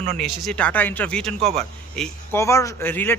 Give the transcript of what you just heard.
নিয়ে এসেছি tata Intra V10 cover. এই কভার রিলেটেড।